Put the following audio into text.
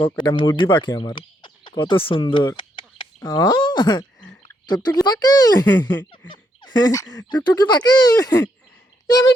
এটা মুরগি পাখি আমার, কত সুন্দর। টুকটুকি পাখি, টুকটুকি পাখি। আমি।